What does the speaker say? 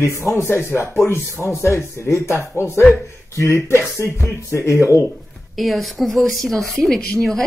Les Français, c'est la police française, c'est l'État français qui les persécute, ces héros. Et ce qu'on voit aussi dans ce film et que j'ignorais,